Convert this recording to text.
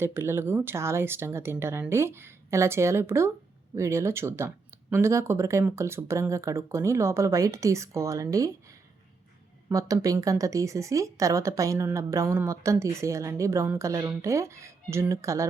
పిల్లలకు చాలా ఇష్టంగా తింటారండి. ఎలా చేయాలో ఇప్పుడు వీడియోలో చూద్దాం. ముందుగా కొబ్బరికాయ ముక్కలు శుభ్రంగా కడుక్కొని లోపల వైట్ తీసుకోవాలండి. మొత్తం పింక్ అంతా తీసేసి తర్వాత పైన ఉన్న బ్రౌన్ మొత్తం తీసేయాలండి. బ్రౌన్ కలర్ ఉంటే జున్ను కలర్.